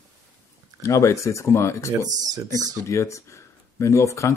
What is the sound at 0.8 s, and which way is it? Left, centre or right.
Speech, left.